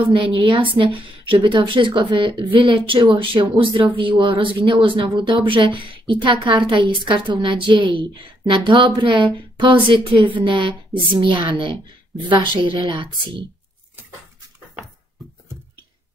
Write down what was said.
Niejasne, żeby to wszystko wyleczyło się, uzdrowiło, rozwinęło znowu dobrze i ta karta jest kartą nadziei na dobre, pozytywne zmiany w Waszej relacji.